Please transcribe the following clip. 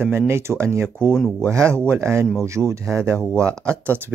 تمنيت أن يكون، وها هو الآن موجود. هذا هو التطبيق.